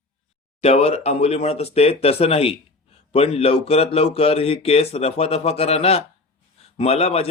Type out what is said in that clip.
त्यावर अमोली म्हणत असते, तसं नाही, पण लवकरात लवकर ही केस रफादफा करा ना, मला माझ्या.